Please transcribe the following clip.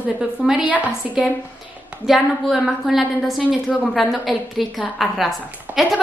De perfumería, así que ya no pude más con la tentación y estuve comprando el Kriska Arrasa. Este